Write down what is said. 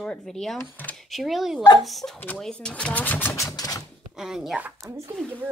Short video. She really loves toys and stuff. And yeah, I'm just gonna give her